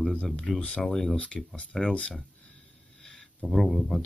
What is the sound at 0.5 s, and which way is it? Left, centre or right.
Speech, left.